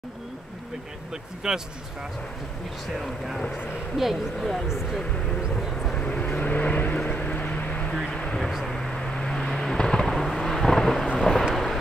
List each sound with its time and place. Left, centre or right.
1.4 s speech: centre
3.9 s speech: centre
4.4 s speech: centre
5.8 s vehicle: centre
6.0 s vehicle: left
8.1 s a sound: centre
8.4 s vehicle: centre